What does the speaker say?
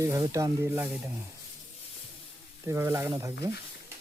এইভাবে টান দিয়ে লাগিয়ে দেবো। তো এইভাবে লাগানো থাকবে।